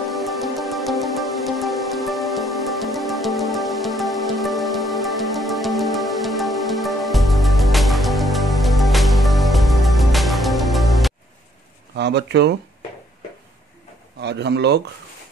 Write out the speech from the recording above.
हाँ बच्चों, आज हम लोग।